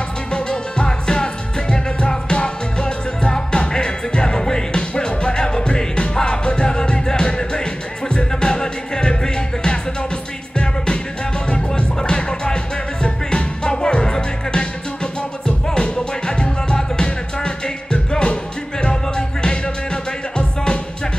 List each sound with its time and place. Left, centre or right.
0.3 s music: left
11.5 s music: left